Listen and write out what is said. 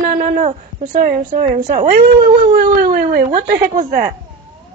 No, no, no. I'm sorry, I'm sorry, I'm sorry. Wait, wait, wait, wait, wait, wait, wait, wait. What the heck was that?